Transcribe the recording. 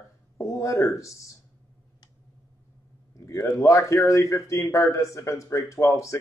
Letters. Good luck. Here are the 15 participants. Break 12,